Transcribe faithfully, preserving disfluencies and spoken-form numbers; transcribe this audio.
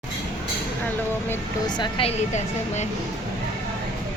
હાલો, અમે ઢોસા ખાઈ લીધા છે અમે.